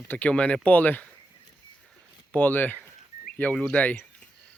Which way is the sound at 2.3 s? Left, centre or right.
Centre.